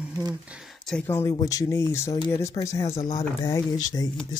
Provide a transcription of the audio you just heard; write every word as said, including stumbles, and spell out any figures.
Mm-hmm. Take only what you need. So yeah, this person has a lot of baggage. They this